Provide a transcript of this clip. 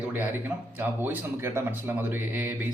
ആയിരിക്കണം. ആ വോയിസ് നമുക്ക് കേട്ടാൽ മനസ്സിലാവും അതൊരു AI base.